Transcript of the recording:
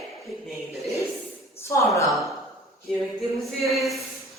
Pikniğe gideriz. Sonra yemeklerimizi yeriz.